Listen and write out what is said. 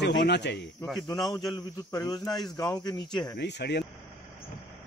होना चाहिए, क्योंकि दुनाऊ जल विद्युत परियोजना इस गांव के नीचे है। नहीं।